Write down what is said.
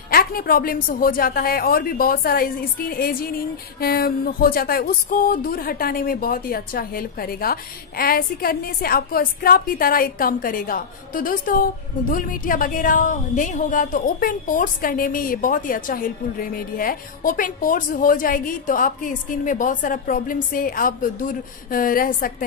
Acne problems हो जाता है और भी बहुत सारा स्किन एजिंग हो जाता है, उसको दूर हटाने में बहुत ही अच्छा हेल्प करेगा। ऐसे करने से आपको स्क्रब की तरह एक काम करेगा। तो दोस्तों धूल मिट्टियाँ वगैरह नहीं होगा तो ओपन पोर्स करने में ये बहुत ही अच्छा हेल्पफुल रेमेडी है। ओपन पोर्स हो जाएगी तो आपकी स्किन में बहुत सारा प्रॉब्लम से आप दूर रह सकते हैं।